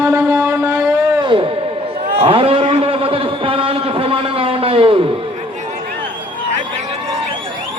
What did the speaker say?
సమానంగా ఉన్నాయి. ఆరో రౌండ్ మొదటి స్థానానికి సమానంగా ఉన్నాయి.